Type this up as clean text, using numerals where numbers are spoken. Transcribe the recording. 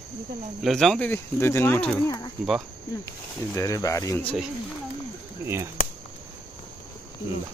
ल जाउँ दिदी, दुई तिन मुठी भयो, यो धेरै भारी हुन्छ है यहाँ। ल।